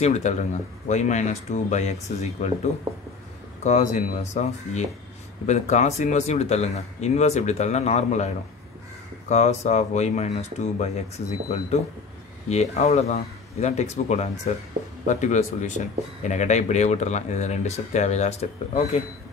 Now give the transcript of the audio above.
இப்படி தள்ளுங்க, y minus 2 by x is equal to cos inverse of a. இப்போ இந்த காஸ் இன்வர்ஸையும் இப்படி தள்ளுங்க. இன்வர்ஸ் இப்படி தள்ளுனா நார்மல் ஆகிடும். Cos of y minus 2 by x is equal to a. அவ்வளோதான். இதுதான் டெக்ஸ்ட் புக்கோட answer, particular solution. என்ன கேட்டால் இப்படியே விட்டுறலாம். இது ரெண்டு ஸ்டெப் தேவையில்லாத ஸ்டெப்பு. ஓகே.